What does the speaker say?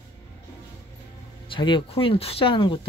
자기가 코인을 투자하는 것도.